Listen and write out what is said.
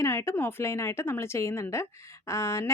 ആയിട്ടും ഓഫ്ലൈനായിട്ടും നമ്മൾ ചെയ്യുന്നുണ്ട്.